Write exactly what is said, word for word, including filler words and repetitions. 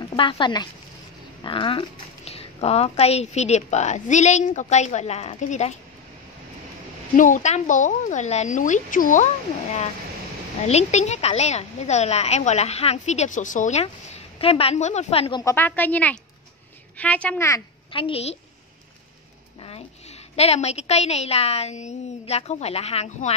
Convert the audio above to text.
Có ba phần này. Đó. Có cây phi điệp uh, Di Linh, có cây gọi là cái gì đây? Nù Tam Bố, rồi là núi Chúa, rồi là uh, linh tinh hết cả lên rồi. Bây giờ là em gọi là hàng phi điệp sổ số nhá. Các em bán mỗi một phần gồm có ba cây như này, hai trăm ngàn thanh lý. Đấy. Đây là mấy cái cây này là là không phải là hàng hóa.